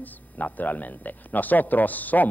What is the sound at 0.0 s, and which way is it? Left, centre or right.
Speech, left.